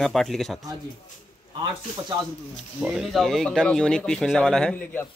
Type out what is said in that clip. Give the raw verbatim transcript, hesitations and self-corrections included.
पाटली के साथ। हाँ जी, आठ सौ पचास रुपये में। एकदम यूनिक पीस मिलने वाला है।